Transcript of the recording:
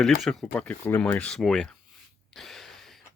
Ліпше, хлопаки, коли маєш своє.